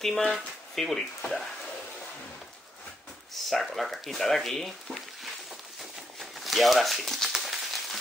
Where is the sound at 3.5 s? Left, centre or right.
Centre.